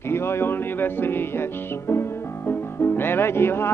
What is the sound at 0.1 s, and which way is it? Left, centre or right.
Music, left.